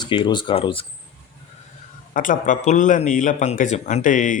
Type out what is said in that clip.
ఏ రోజుకి ఆ రోజుకి. అట్లా ప్రఫుల్ల నీల పంకజం అంటే.